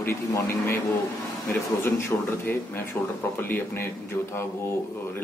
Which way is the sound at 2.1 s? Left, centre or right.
Left.